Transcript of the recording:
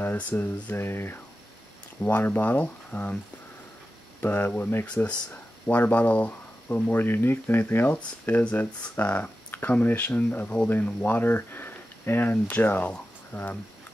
This is a water bottle, but what makes this water bottle a little more unique than anything else is its combination of holding water and gel.